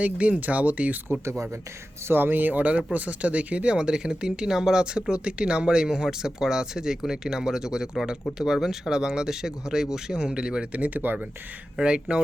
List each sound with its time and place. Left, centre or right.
0.0 s speech: right
2.0 s speech: right
10.7 s speech: right
11.8 s speech: right